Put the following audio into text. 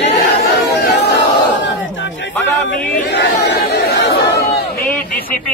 बघा, मी डीसीपी.